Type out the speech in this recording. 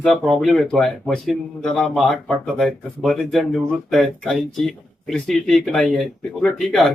Problem येतो आहे, machine जरा महाग पडतात आहेत, बरेच जण निवृत्त आहेत, काहींची परिस्थिती ठीक नाही आहे. ते बोललो ठीक आहे.